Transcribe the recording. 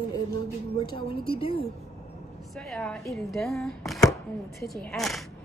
And don't give a y'all when you get done. So y'all, it is done. I'm gonna touch it out.